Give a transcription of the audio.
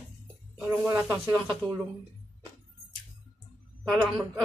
Parang wala pa silang katulong. Parang mag